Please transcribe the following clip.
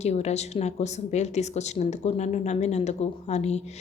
యువరాజ్, నా కోసం బెయిల్ తీసుకొచ్చినందుకు, నన్ను నమ్మినందుకు అని.